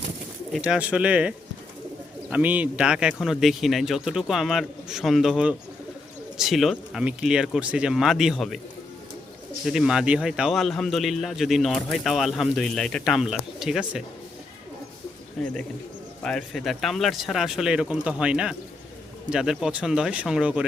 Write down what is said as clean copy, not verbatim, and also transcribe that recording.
এটা আসলে আমি ডাক এখনও দেখি নাই, যতটুকু আমার সন্দেহ ছিল আমি ক্লিয়ার করছি যে মাদি হবে। যদি মাদি হয় তাও আলহামদুলিল্লাহ, যদি নর হয় তাও আলহামদুলিল্লাহ। এটা টামলার, ঠিক আছে? এই দেখেন পায়ের ফেদার, টামলার ছাড়া আসলে এরকম তো হয় না। যাদের পছন্দ হয় সংগ্রহ করে।